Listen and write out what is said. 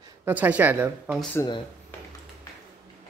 那拆下来的方式呢？